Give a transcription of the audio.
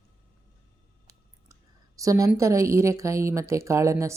So ನಂತರ ಹೀರೆಕಾಯಿ ಮತ್ತು ಕಾಳನ್ನು.